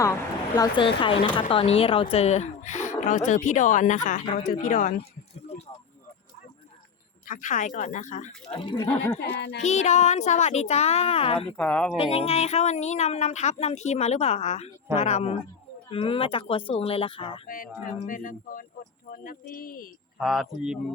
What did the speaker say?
เราเจอใครนะคะ ตอนนี้เราเจอพี่ดอนนะคะ เราเจอพี่ดอน ทักทายก่อนนะคะ พี่ดอนสวัสดีจ้า สวัสดีครับผม เป็นยังไงคะวันนี้นำทัพนำทีมมาหรือเปล่าคะ ใช่ครับ มารำมาจากขวดสูงเลยล่ะคะ แฟนคลับแฟนละครอดทนนะพี่ พาทีม